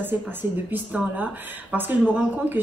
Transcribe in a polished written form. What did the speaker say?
S'est passé depuis ce temps-là, parce que je me rends compte que